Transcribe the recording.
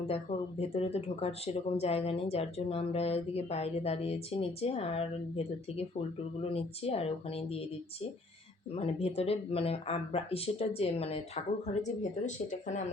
দেখো ভেতরে তো ঢোকার সেরকম জায়গা নেই, যার জন্য আমরা এদিকে বাইরে দাঁড়িয়েছি নিচে, আর ভেতর থেকে ফুল টুলগুলো নিচ্ছি আর ওখানেই দিয়ে দিচ্ছি। মানে ভেতরে মানে আমরা সেটা যে মানে ঠাকুর ঘরের যে ভেতরে সেটাখানে আমরা।